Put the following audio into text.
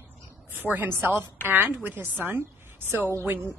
for himself and with his son. So when